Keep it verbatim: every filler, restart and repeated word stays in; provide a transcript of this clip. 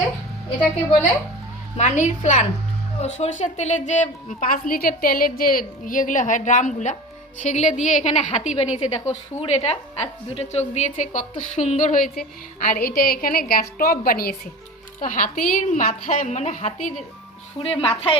এটাকে বলে মানির প্লান্ট। সরিষার তেলের যে পাঁচ লিটার তেলের যে ইয়েগুলো হয়, ড্রামগুলো, সেগুলো দিয়ে এখানে হাতি বানিয়েছে। দেখো সুর এটা, আর দুটো চোখ দিয়েছে, কত সুন্দর হয়েছে। আর এটা এখানে গাছ টব বানিয়েছে। তো হাতির মাথায়, মানে হাতির সুরের মাথায়।